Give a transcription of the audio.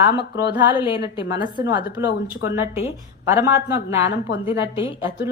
కామక్రోధాలు లేనట్టి మనస్సును అదుపులో ఉంచుకున్నట్టి పరమాత్మ జ్ఞానం పొందినట్టి యతుల.